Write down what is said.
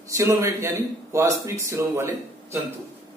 Coelomate यानी वास्तविक coelom वाले जंतु।